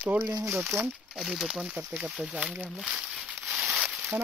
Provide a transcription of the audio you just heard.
तोड़ लिए हैं दतवन, अभी दतवन करते करते जाएंगे हम लोग, है ना।